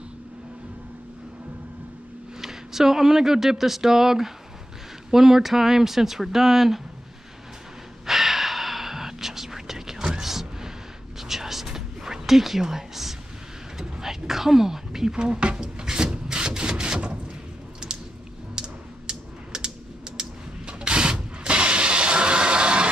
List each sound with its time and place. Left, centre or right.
2.4 s speech: centre
8.1 s whispering: centre
13.7 s a sound: centre
15.1 s rub: right
18.5 s typing: right
20.2 s a sound: right